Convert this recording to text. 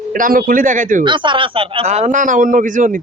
এটা আমরা খুলি দেখাইতে হইব। আচার আচার। না না, অন্য কিছু।